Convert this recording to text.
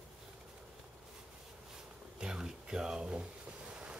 There we go.